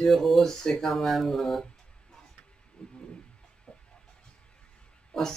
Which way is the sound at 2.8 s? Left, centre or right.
Left.